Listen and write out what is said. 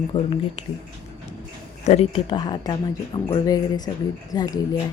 करून घेतली. तर इथे पहा, आता माझी आंघोळ वगैरे सगळी झालेली आहे.